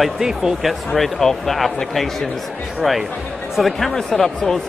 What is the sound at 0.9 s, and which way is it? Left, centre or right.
A man's voice, centre.